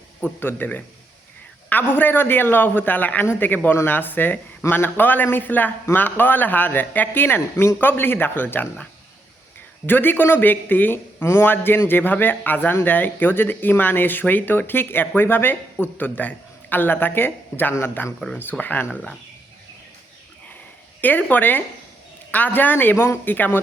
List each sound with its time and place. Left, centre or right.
0.3 s speech: left
9.8 s speech: left
21.0 s speech: left